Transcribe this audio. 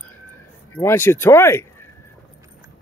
He wants your toy.